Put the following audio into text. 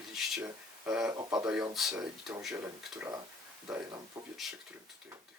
Liście opadające i tą zieleń, która daje nam powietrze, którym tutaj oddychamy.